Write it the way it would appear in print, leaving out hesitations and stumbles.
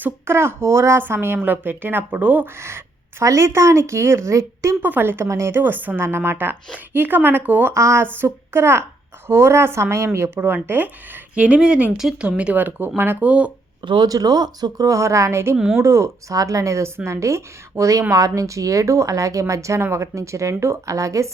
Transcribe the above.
శుక్ర హోరా సమయంలో పెట్టినప్పుడు ఫలితానికి రెట్టింపు ఫలితం అనేది వస్తుందన్నమాట. ఇక మనకు ఆ శుక్ర హోరా సమయం ఎప్పుడు అంటే 8 నుంచి 9 వరకు. మనకు రోజులో శుక్రహోర అనేది 3 సార్లు అనేది వస్తుందండి. ఉదయం 6 నుంచి 7, అలాగే మధ్యాహ్నం 1 నుంచి 2, అలాగే.